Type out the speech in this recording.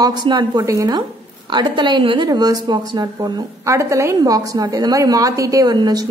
Box not போட்டிங்கன்னா அடுத்த line வந்து reverse box not போடணும், அடுத்த line box not, இந்த மாதிரி மாற்றிட்டே வரணும்னு.